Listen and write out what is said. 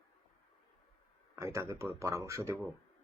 আমি তাদের পরামর্শ দেব।